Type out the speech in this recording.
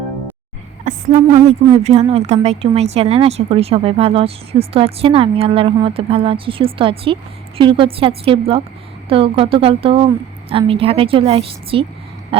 আসসালামু আলাইকুম everyone, welcome back to my channel. আশা করি সবাই ভালো আছেন, সুস্থ আছেন। আমি আল্লাহর রহমতে ভালো আছি, সুস্থ আছি। শুরু করছি আজকের ব্লগ। তো গতকাল তো আমি ঢাকায় চলে আসছি।